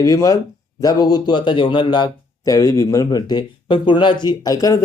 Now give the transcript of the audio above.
विमल, जा बघू तू आता जेवणाला लाग. त्यावेळी विमल म्हणते, पण पूर्णाजी ऐका ना.